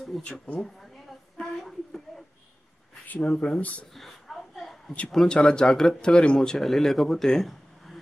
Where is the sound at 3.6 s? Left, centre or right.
Left.